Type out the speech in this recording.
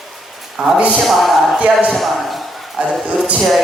ആവശ്യമാണ്, അത്യാവശ്യമാണ്. അത് തീർച്ചയായും.